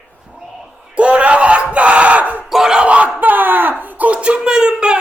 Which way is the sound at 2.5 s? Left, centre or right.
Centre.